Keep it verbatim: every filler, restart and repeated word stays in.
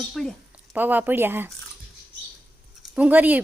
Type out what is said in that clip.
પવા પડ્યા. હા, ભૂંગરીએ.